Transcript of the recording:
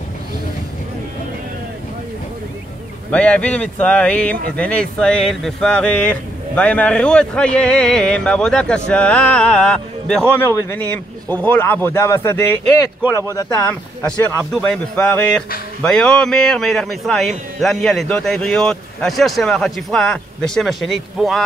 ויעבידו מצרים את בני ישראל בפרך, וימררו את חייהם בעבודה קשה, בחומר ובלבנים ובכל עבודה בשדה, את כל עבודתם אשר עבדו בהם בפרך. ויאמר מלך מצרים למיילדות העבריות, אשר שם האחת שפרה ושם השנית פועה.